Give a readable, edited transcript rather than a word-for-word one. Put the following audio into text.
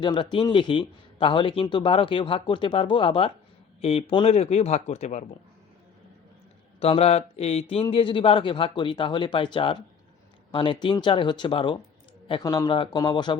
আমরা 3 লিখি তাহলে কিন্তু 12কেও ভাগ করতে পারবো, আবার এই 15কেও ভাগ করতে পারবো। তো আমরা এই 3 দিয়ে যদি 12কে ভাগ করি তাহলে পাই 4, মানে 3 4 হচ্ছে 12। এখন আমরা কমা বসাবো।